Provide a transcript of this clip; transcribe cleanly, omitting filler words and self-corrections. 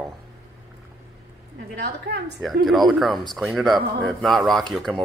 Now get all the crumbs. Yeah, get all the crumbs. Clean it up. And if not, Rocky will come over.